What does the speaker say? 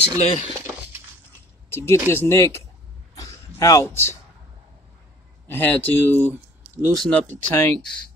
Basically, to get this neck out, I had to loosen up the tanks.